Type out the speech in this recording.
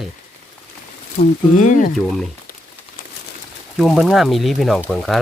มึงตี จูมนี่ จูมเพิ่นงามอีหลีพี่น้อง เผิ้งขา